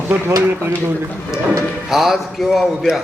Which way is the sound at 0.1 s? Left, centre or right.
Right.